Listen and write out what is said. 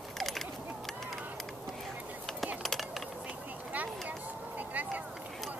Say gracias. Say gracias to Socorro.